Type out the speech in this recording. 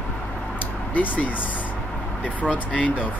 This is the front end of